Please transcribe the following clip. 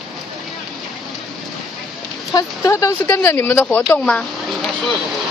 他都是跟着你们的活动吗？他所有的活动。